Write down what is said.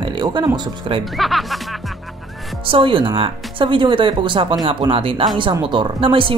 Huwag ka na mag-subscribe. So yun na nga, sa video ito ay pag-usapan nga po natin ang isang motor na may